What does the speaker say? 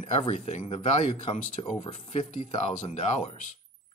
Everything, the value comes to over $50,000.